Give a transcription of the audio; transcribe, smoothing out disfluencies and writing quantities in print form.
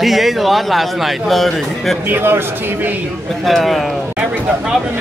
He ate a lot last night. Loading. Milos TV. The problem.